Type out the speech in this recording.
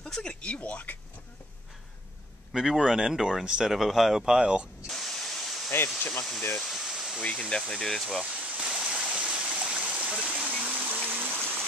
Looks like an Ewok. Maybe we're on Endor instead of Ohiopyle. Hey, if the chipmunk can do it, we can definitely do it as well.